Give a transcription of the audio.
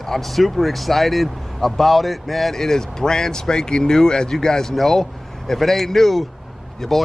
I'm super excited about it, man. It is brand spanking new, as you guys know. If it ain't new, your boy